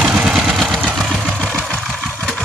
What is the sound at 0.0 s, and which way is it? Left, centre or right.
Vehicle, centre.